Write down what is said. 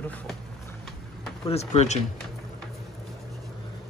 Beautiful. What is bridging?